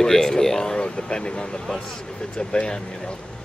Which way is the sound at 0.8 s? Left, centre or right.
Left.